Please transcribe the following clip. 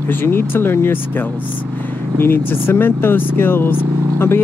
Because you need to learn your skills. You need to cement those skills and be